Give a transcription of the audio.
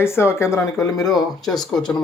సేవా కేంద్రానికి వెళ్ళి మీరు చేసుకోవచ్చు.